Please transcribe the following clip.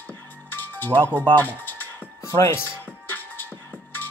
Barack Obama, fresh.